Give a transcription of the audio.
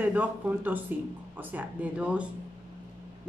De 2.5, o sea, de 2.